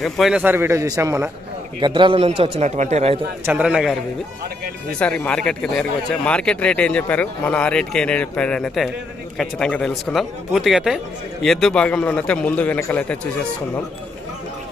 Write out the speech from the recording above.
పోయినసారి వీడియో చూసాం, మన గద్రాల నుంచి వచ్చినటువంటి రైతు చంద్రన్న గారి ఇవి. ఈసారి మార్కెట్కి నేరుగా వచ్చే మార్కెట్ రేట్ ఏం చెప్పారు, మన ఆ రేట్కి ఏం చెప్పారు అని అయితే ఖచ్చితంగా తెలుసుకుందాం. పూర్తిగా అయితే ఎద్దు భాగంలోనైతే ముందు వెనకాలైతే చూసేసుకుందాం.